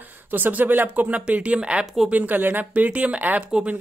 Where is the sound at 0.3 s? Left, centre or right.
Right.